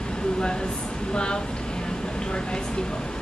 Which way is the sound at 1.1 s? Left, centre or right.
Left.